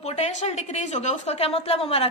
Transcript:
Potential decrease हो गया, उसका क्या मतलब हमारा?